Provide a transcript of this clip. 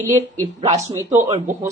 I-brush mo ito or buhos.